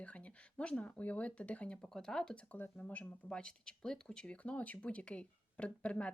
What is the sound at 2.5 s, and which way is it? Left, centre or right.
Speech, left.